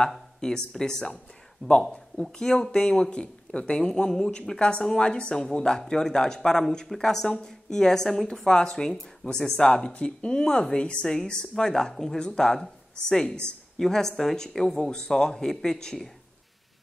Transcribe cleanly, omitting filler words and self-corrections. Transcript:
Expressão. Bom, o que eu tenho aqui? Eu tenho uma multiplicação e uma adição. Vou dar prioridade para a multiplicação e essa é muito fácil, hein? Você sabe que 1 vezes 6 vai dar como resultado 6. E o restante eu vou só repetir.